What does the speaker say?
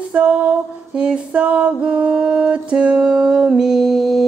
He's so good to me.